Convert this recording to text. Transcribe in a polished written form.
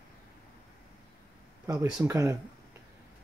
Probably some kind of